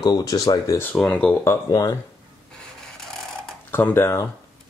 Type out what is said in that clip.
Go just like this. We're going to go up one, come down,